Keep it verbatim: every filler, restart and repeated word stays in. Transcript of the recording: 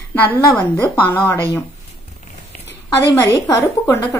நல்லா வந்து பழம் அடையும். அதே மாதிரி கருப்பு கொண்ட